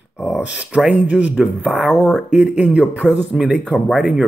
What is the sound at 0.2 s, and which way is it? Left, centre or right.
Speech, centre.